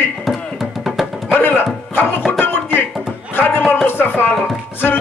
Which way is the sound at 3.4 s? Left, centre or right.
Left.